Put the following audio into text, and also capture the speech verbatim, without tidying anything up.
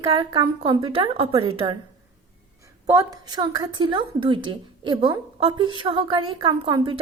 Cum computer operator. পদ সংখ্যা ছিল দুইটি এবং অফিস সহকারী কাম কম্পিউটার।